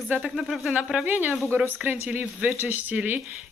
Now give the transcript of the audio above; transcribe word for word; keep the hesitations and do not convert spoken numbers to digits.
Za tak naprawdę naprawienie, no bo go rozkręcili, wyczyścili.